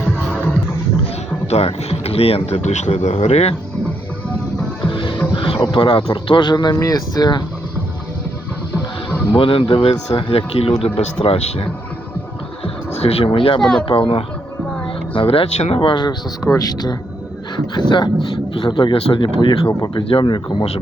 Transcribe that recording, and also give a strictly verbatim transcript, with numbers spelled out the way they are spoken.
Так, клієнти дійшли до гори. Оператор теж на місці. Будемо дивитися, які люди безстрашні. Скажімо, я би, напевно, навряд чи наважився скочити. Хоча після того, як я сьогодні поїхав по підйомнику, може.